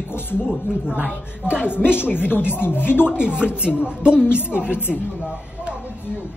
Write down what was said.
Because tomorrow he go lie. Guys, make sure you video this thing. Video everything. Don't miss everything. What happened to you?